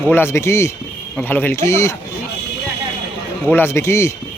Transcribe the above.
গোল আসবে কি? ভালো ভেলকি, গোল আসবে কি?